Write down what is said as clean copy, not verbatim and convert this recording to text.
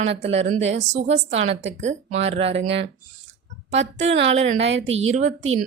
ஸ்தானத்திலிருந்து சுகஸ்தானத்துக்கு மாறுறாருங்க. 10/4/2020.